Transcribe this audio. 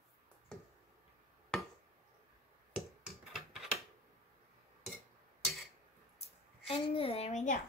And there we go.